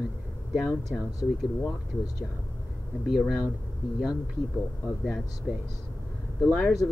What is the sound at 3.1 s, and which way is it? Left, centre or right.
Speech, centre.